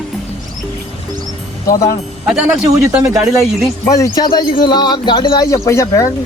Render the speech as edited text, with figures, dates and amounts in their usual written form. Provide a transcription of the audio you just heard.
તો તાણ. અચાનક શું થયું? તમે ગાડી લાવી દીધી? બસ ઈચ્છા થઈ છે કે લાવ આ ગાડી લાવી છે, પૈસા ભેગા.